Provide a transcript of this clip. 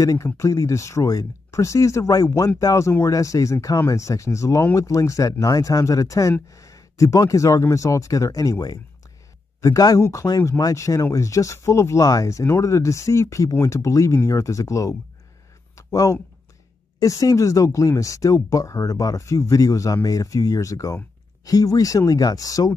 Getting completely destroyed, proceeds to write 1,000-word essays in comment sections along with links that 9 times out of 10 debunk his arguments altogether anyway. The guy who claims my channel is just full of lies in order to deceive people into believing the earth is a globe. Well, it seems as though Gleam is still butthurt about a few videos I made a few years ago. He recently got so